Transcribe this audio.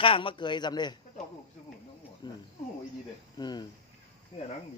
ข้างมาเกยซ้ำเด้ เขาเจ้าลูกสมุนน้องหัว โอ้ยดีเด้ เนื้อหนังด